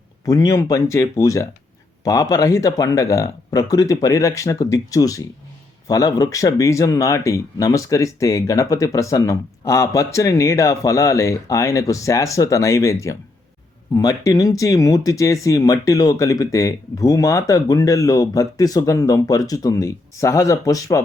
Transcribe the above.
పుణ్యం పంచే పూజ, పాపరహిత పండగ, ప్రకృతి పరిరక్షణకు దిక్చూసి. ఫలవృక్ష బీజం నాటి నమస్కరిస్తే గణపతి ప్రసన్నం. ఆ పచ్చని నీడ ఫలాలే ఆయనకు శాశ్వత నైవేద్యం. మట్టి నుంచి మూర్తి చేసి మట్టిలో కలిపితే భూమాత గుండెల్లో భక్తి సుగంధం పరుచుతుంది. సహజ పుష్ప.